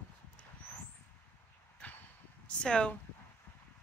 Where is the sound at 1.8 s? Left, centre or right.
Left.